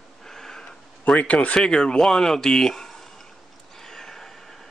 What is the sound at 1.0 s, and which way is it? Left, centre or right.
Speech, left.